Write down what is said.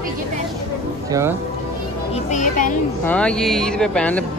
क्या ईद पे ये पहन? हाँ ये ईद पे पहन ले।